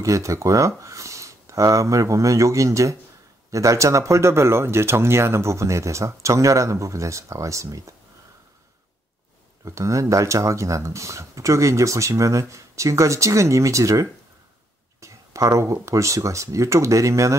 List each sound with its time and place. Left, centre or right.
0.0 s speech: right
9.7 s speech: right